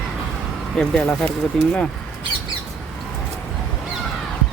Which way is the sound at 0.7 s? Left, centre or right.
Centre.